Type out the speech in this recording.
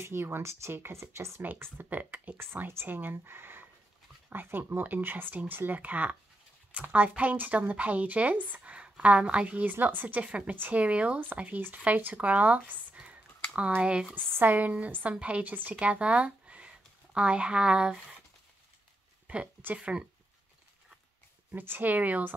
If you wanted to, because it just makes the book exciting and I think more interesting to look at. I've painted on the pages. I've used lots of different materials. I've used photographs. I've sewn some pages together. I have put different materials.